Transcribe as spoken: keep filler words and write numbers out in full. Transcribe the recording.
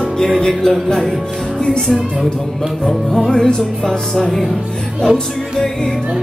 夜亦亮麗，於山頭同盟紅海中發誓，留住你。